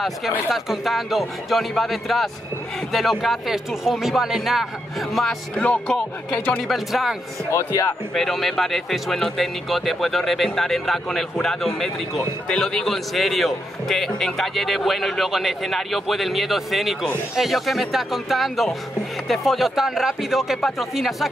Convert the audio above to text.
¿Qué me estás contando? Johnny va detrás de lo que haces, tu homie vale nada, más loco que Johnny Beltrán. Hostia, pero me parece sueno técnico, te puedo reventar en rap con el jurado métrico. Te lo digo en serio, que en calle eres bueno y luego en escenario puede el miedo escénico. Ello que me estás contando, te follo tan rápido que patrocinas a